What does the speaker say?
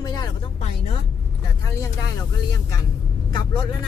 ไม่ได้เราก็ต้องไปเนอะแต่ถ้าเลี่ยงได้เราก็เลี่ยงกัน กลับรถแล้วนะ